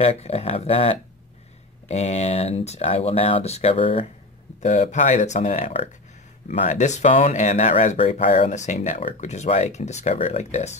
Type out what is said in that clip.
Check, I have that, and I will now discover the Pi that's on the network. This phone and that Raspberry Pi are on the same network, which is why I can discover it like this.